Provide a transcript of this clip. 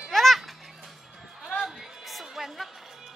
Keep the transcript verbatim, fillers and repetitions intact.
Ya lah. Suwen lah.